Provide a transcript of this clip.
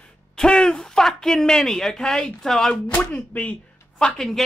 Too fucking many, okay? So I wouldn't be fucking